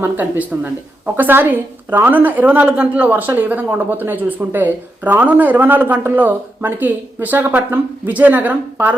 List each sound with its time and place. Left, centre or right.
0.0 s speech: right